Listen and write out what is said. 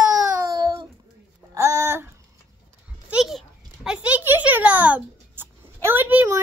I think you should, it would be more.